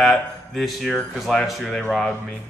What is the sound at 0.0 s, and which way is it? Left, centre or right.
Speech, centre.